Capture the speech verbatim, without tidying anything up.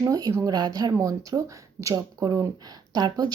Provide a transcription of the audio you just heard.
এবং রাধার মন্ত্র জপ করুন। তারপর।